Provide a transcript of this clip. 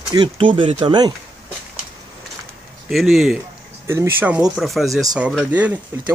Youtuber também. Ele me chamou para fazer essa obra dele. Ele tem